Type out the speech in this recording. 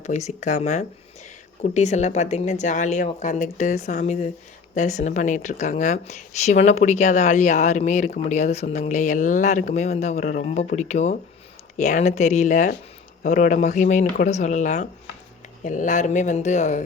போய் சிக்காமல். குட்டீஸ் எல்லாம் பார்த்திங்கன்னா ஜாலியாக உக்காந்துக்கிட்டு சாமி தரிசனம் பண்ணிகிட்ருக்காங்க. சிவனை பிடிக்காத ஆள் யாருமே இருக்க முடியாது சொந்தங்களே. எல்லாருக்குமே வந்து அவரை ரொம்ப பிடிக்கும். ஏன்னு தெரியல, அவரோட மகிமைன்னு கூட சொல்லலாம். எல்லாருமே வந்து.